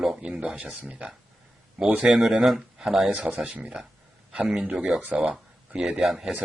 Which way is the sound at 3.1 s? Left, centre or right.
Right.